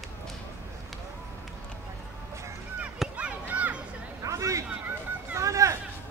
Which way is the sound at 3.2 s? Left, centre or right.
Right.